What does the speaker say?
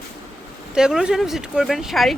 তো এগুলোর জন্য ভিজিট করবেন শাড়ি।